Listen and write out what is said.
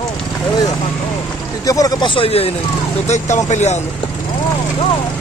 Es verdad. ¿Y qué fue lo que pasó ahí, viene? Que ustedes estaban peleando. No.